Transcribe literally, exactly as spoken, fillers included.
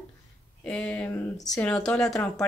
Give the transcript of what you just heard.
Eh, se notó la transparencia.